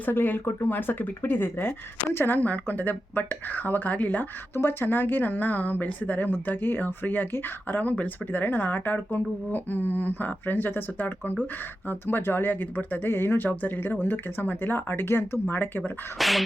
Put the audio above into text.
ಕೆಲಸಗಳು ಹೇಳ್ಕೊಟ್ಟು ಮಾಡ್ಸೋಕ್ಕೆ ಬಿಟ್ಬಿಟ್ಟಿದ್ದಿದ್ರೆ ನಾನು ಚೆನ್ನಾಗಿ ಮಾಡ್ಕೊತಿದ್ದೆ. ಬಟ್ ಅವಾಗ ಆಗಲಿಲ್ಲ. ತುಂಬ ಚೆನ್ನಾಗಿ ನನ್ನ ಬೆಳೆಸಿದ್ದಾರೆ, ಮುದ್ದಾಗಿ, ಫ್ರೀಯಾಗಿ, ಆರಾಮಾಗಿ ಬೆಳೆಸ್ಬಿಟ್ಟಿದ್ದಾರೆ. ನಾನು ಆಟ ಆಡಿಕೊಂಡು, ಫ್ರೆಂಡ್ಸ್ ಜೊತೆ ಸುತ್ತಾಡಿಕೊಂಡು ತುಂಬ ಜಾಲಿಯಾಗಿ ಇದ್ಬಿಡ್ತಾಯಿದ್ದೆ. ಏನೂ ಜವಾಬ್ದಾರಿ ಇಲ್ದಿರ ಒಂದು ಕೆಲಸ ಮಾಡ್ತಿಲ್ಲ. ಅಡುಗೆ ಅಂತೂ ಮಾಡೋಕ್ಕೆ ಬರಲ್ಲ.